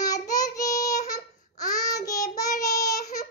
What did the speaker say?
डरे हम, आगे बढ़े हम।